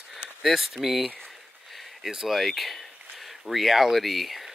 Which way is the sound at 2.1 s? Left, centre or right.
Centre.